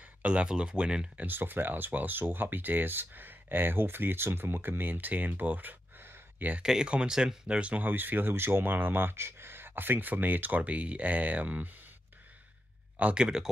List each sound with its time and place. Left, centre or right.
0.2 s speech: centre
1.2 s speech: right
6.6 s speech: centre; by 11.7 s right
13.0 s speech: centre